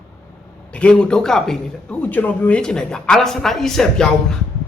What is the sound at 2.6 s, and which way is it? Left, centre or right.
A man's voice, centre.